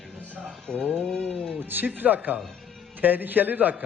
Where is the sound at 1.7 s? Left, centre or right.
Right.